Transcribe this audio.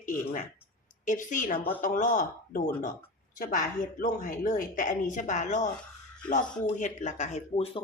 เองน่ะ FC น่ะบ่ต้องรอโดนดอก ชบาเฮ็ดลงให้เลย แต่อันนี้ชบารอปู่เฮ็ดแล้วก็ให้ปู่ส่ง